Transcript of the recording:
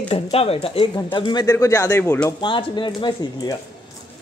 एक घंटा बैठा, एक घंटा भी मैं तेरे को ज़्यादा ही बोल रहा हूँ, 5 मिनट में सीख लिया।